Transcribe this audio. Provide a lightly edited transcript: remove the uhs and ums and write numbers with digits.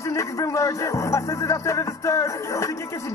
You niggas been lurking. I said that I said it disturbed. She kicking, she.